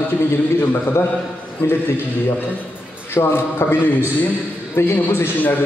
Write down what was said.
2021 yılına kadar milletvekilliği yaptım. Şu an kabine üyesiyim ve yine bu seçimlerde.